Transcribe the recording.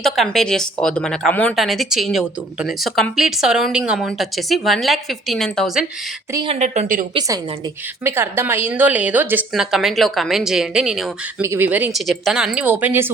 Compare చేసుకోవద్దు, మనకు amount అనేది చేంజ్ అవుతూ ఉంటుంది. So complete surrounding amount వచ్చేసి 1,59,320 రూపీస్ అయిందండి. మీకు అర్థం అయ్యిందో లేదో జస్ట్ నా కమెంట్లో కమెంట్ చేయండి, నేను మీకు వివరించి చెప్తాను. అన్నీ ఓపెన్ చేసి.